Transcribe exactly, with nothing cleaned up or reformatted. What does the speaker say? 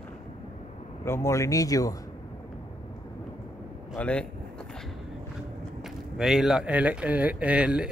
Los molinillos, ¿vale? ¿Veis la, el, el, el,